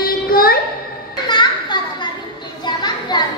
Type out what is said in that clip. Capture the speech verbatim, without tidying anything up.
কই? নাম ফাতেমা বিনতে জামান।